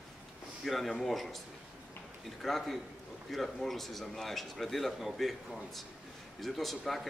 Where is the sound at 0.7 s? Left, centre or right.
Centre.